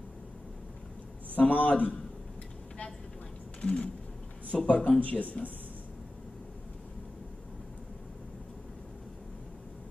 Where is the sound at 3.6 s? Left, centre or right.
Left.